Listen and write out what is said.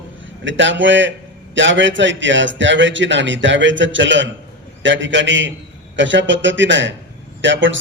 आणि त्यामुळे त्यावेळचा इतिहास, त्यावेळची नाणी, त्यावेळचं चलन त्या ठिकाणी कशा पद्धतीनं आहे ते आपण.